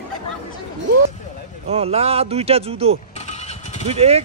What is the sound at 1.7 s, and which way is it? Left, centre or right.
Speech, right.